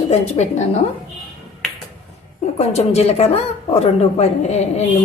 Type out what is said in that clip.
దంచి పెట్టినాను. కొంచెం జీలకర్ర, ఓ 2 ఎండు.